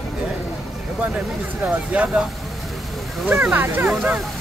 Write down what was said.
Bwana, mimi sina la ziada. Toronto nimeiona.